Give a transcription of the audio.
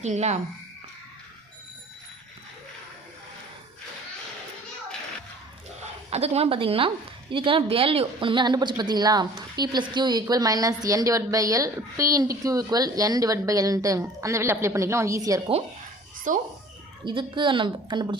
ஓகேங்களா? அதுக்கு மேலே பார்த்தீங்கன்னா இதுக்கான வேல்யூ ஒன்றுமே கண்டுபிடிச்சி பார்த்தீங்களா? P plus Q equal minus N divide by L, P into Q equal N divide by எல்ன்ட்டு அந்த வேல்யூ அப்ளை பண்ணிக்கலாம், கொஞ்சம் ஈஸியாக இருக்கும். ஸோ இதுக்கு நம்ம கண்டுபிடிச்சி.